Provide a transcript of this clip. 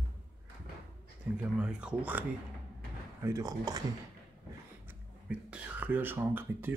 Dann gehen wir in die Küche. In der Küche mit Kühlschrank, mit.